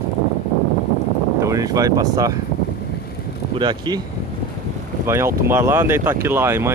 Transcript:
Então a gente vai passar por aqui, vai em alto mar lá, daí tá aqui lá,